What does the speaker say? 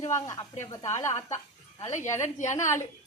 வாங்க. அப்படியே பார்த்த ஆளு ஆத்தா, நல்ல எனர்ஜியான ஆளு.